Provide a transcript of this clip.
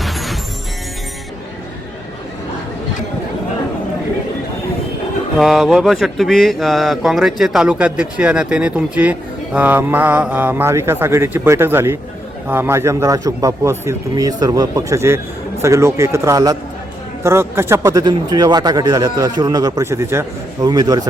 वैभव शेठ, तुम्ही काँग्रेसचे तालुकाध्यक्ष या नात्याने तुमची महाविकास आघाडीची बैठक झाली. माजी आमदार अशोक बापू असतील, तुम्ही सर्व पक्षाचे सगळे लोक एकत्र आलात, तर कशा पद्धतीने तुमच्या वाटाघाटी झाल्या शिरूर नगर परिषदेच्या उमेदवारीसाठी?